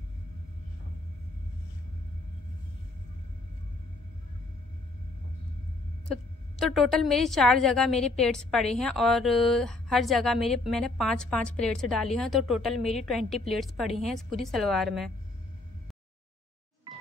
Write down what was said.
तो टोटल मेरी 4 जगह मेरी प्लेट्स पड़ी हैं और हर जगह मैंने 5-5 प्लेट्स डाली हैं। तो टोटल मेरी 20 प्लेट्स पड़ी हैं इस पूरी सलवार में।